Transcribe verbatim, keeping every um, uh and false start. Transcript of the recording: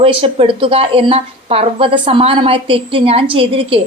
ആവേശപ്പെടുത്തുക എന്ന പർവ്വത സമാനമായ തെറ്റ് ഞാൻ ചെയ്തിരിക്കെ.